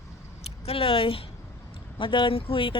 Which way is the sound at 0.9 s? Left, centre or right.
Left.